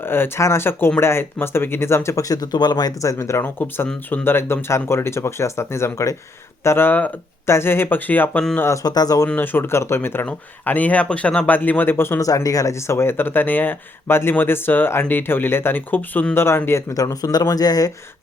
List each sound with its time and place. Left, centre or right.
0.0 s speech: left
2.2 s speech: left
3.0 s speech: left
3.4 s speech: left
8.8 s speech: left
9.2 s speech: left
10.2 s speech: left
12.2 s speech: left
16.9 s speech: left